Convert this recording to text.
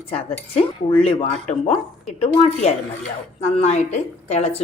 ചതച്ച് ഉള്ളി വാട്ടുമ്പോൾ ഇട്ട് വാട്ടിയാലും മതിയാവും. നന്നായിട്ട് തിളച്ച്.